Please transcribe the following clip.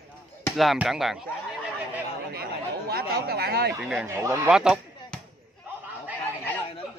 Làm trắng bàn. Quá tốt các bạn ơi. Tiến Đen thủ bóng quá tốt.